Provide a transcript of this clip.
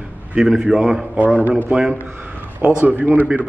Even if you are on a rental plan. Also, if you wanted me to